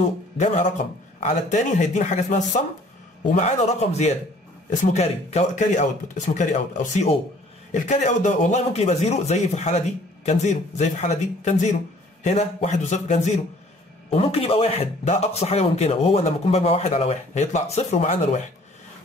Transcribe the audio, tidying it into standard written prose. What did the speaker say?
جمع رقم على الثاني هيدينا حاجة اسمها ال sum، ومعانا رقم زيادة اسمه carry output، اسمه carry out أو CO. ال carry out ده والله ممكن يبقى zero زي في الحالة دي كان zero، زي في الحالة دي كان zero، هنا واحد وصفر كان zero، وممكن يبقى واحد، ده أقصى حاجة ممكنة، وهو لما أكون بجمع واحد على واحد هيطلع صفر ومعانا الواحد.